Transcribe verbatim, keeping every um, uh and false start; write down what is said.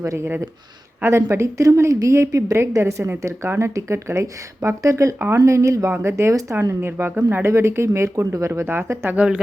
வருகிறது. அதன்படி Thirumalai VIP break தரிசனத்திற்கான டிக்கெட்களை பக்தர்கள் ஆன்லைனில் வாங்க தேவஸ்தான நிர்வாகம் நடவடிக்கை மேற்கொண்டு வருவதாக தகவல்கள்.